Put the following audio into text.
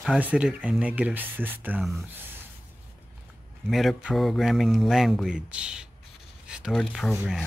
Positive and negative systems. Metaprogramming language. Stored program.